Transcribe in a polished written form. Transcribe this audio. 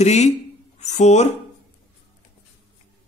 3 4।